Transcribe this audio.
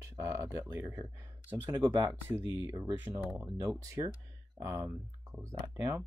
a bit later here. So I'm just going to go back to the original notes here. Close that down.